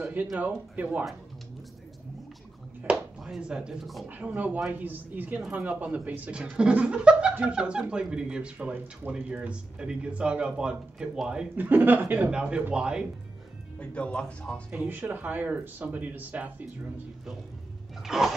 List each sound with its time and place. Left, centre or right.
0.0 s a sound: centre
0.4 s speech: centre
3.2 s speech: centre
4.1 s speech: centre
11.5 s speech: right
12.3 s speech: centre
13.7 s speech: centre
14.7 s speech: right
18.0 s a sound: centre